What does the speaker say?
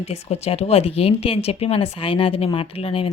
తీసుకొచ్చారు. అది ఏంటి అని చెప్పి మన సాయినాథుని మాటల్లోనే.